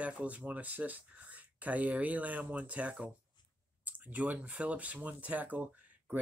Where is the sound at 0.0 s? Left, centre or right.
Right.